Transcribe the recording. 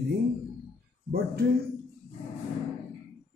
But.